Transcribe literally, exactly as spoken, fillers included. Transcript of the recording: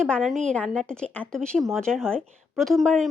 বানানো এই রান্নাটা যে এত বেশি মজার হয়, প্রথমবারের।